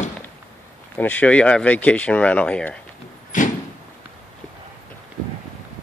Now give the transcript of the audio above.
Going to show you our vacation rental here.